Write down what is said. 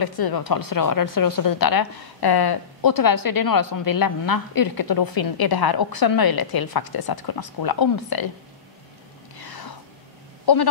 Kollektivavtalsrörelser och så vidare. Och tyvärr så är det några som vill lämna yrket och då är det här också en möjlighet till faktiskt att kunna skola om sig. Och med